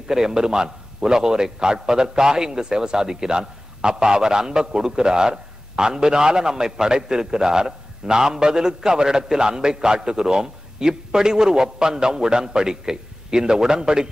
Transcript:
எம்பெருமான் உலகோரை காட்பதற்காக இங்கு சேவை சாதிக்கிறான். அப்ப அவர் அன்பை கொடுக்கிறார், அன்பினால நம்மை படைத்திருக்கிறார், நாம் பதிலுக்கு அவரிடத்தில் அன்பை காட்டுகிறோம். இப்படி ஒரு ஒப்பந்தம், உடன்படிக்கை. இந்த உடன்படிக்கை.